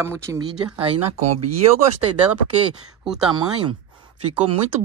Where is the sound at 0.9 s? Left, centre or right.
Right.